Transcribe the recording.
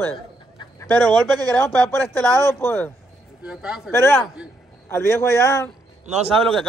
Pues. Pero el golpe que queríamos pegar por este lado, pues. Pero ya, al viejo allá no sabe lo que acaba.